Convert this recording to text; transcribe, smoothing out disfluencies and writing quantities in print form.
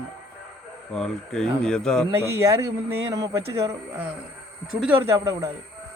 வாழ்க்கையின் யதார்த்தம். இன்னைக்கு யாருக்கு முன்னே நம்ம பச்சை சோறு சுடுசோறு சாப்பிடக்கூடாது.